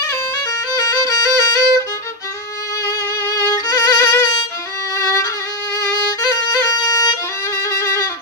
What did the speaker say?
(no speech)